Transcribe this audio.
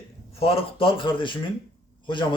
Faruk Dal kardeşimin, hocamın.